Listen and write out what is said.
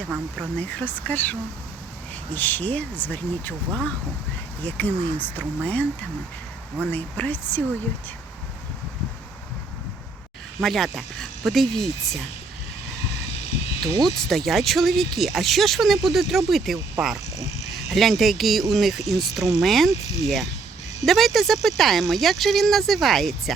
Я вам про них розкажу. І ще зверніть увагу, якими інструментами вони працюють. Малята, подивіться, тут стоять чоловіки. А що ж вони будуть робити в парку? Гляньте, який у них інструмент є. Давайте запитаємо, як же він називається.